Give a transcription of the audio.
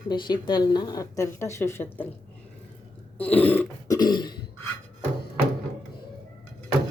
বেশি তেল না, আর তেলটা সরষের তেল।